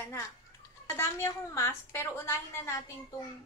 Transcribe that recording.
Na. Madami akong mask, pero unahin na natin tong